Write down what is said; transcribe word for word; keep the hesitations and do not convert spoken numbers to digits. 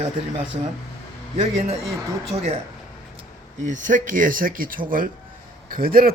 제가 드릴 말씀은 여기 있는 이 두 촉에 이 새끼의 새끼 촉을 그대로.